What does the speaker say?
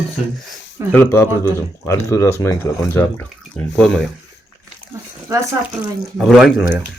இல்லைப்பா, அப்புறம் அடுத்து ரசம் வாங்கிக்கலாம், கொஞ்சம் சாப்பிட்டோம். ம், போதும் ஐயா. ரசம் அப்புறம் வாங்கிக்கலாம். அப்புறம் வாங்கிக்கலாம் ஐயா.